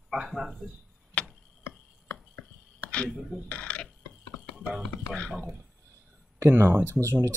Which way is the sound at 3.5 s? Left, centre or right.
Left.